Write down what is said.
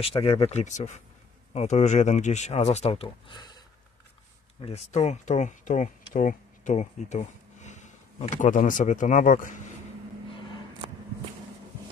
Tak jakby klipsów. O, to już jeden gdzieś, a został tu. Jest tu, tu, tu, tu, tu i tu. Odkładamy sobie to na bok.